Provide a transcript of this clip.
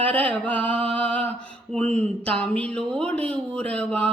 தரவா உன் தமிழோடு உறவா.